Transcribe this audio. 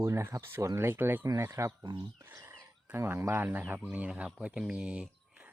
นะครับสวนเล็กๆนะครับ ผม ข้างหลังบ้านนะครับนี่นะครับ ก็จะมี